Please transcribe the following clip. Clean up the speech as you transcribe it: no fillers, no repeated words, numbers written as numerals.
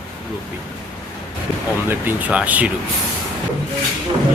Rupee, omelette 380 rupee.